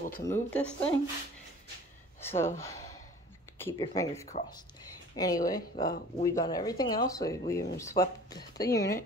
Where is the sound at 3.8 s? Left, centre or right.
Centre.